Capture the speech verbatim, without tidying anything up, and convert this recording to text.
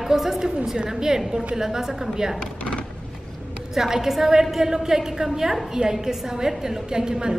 Cosas que funcionan bien, ¿por qué las vas a cambiar? O sea, hay que saber qué es lo que hay que cambiar y hay que saber qué es lo que hay que mantener.